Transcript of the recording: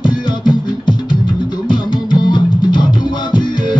Bí àtúnbí ìlú tó máa mọ́gbọ́n wá, àtúnwá bí.